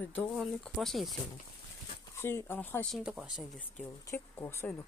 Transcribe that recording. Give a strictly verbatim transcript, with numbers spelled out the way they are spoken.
動画ね、詳しいんですよね。あの、配信とかはしたいんですけど、結構そういうの。